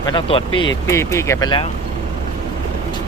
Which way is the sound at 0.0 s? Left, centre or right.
Centre.